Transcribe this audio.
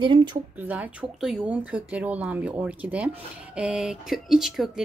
Çok güzel, çok da yoğun kökleri olan bir orkide. İç kökleri.